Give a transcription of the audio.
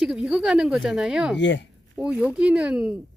지금 익어가는 거잖아요. 예. 오, 여기는.